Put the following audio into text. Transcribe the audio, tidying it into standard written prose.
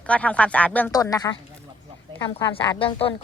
ก็ทำความสะอาดเบื้องต้นนะคะ ทำความสะอาดเบื้องต้น